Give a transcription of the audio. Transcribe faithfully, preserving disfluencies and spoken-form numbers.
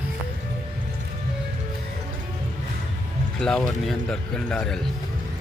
ફ્લાવરની અંદર કંડારેલ.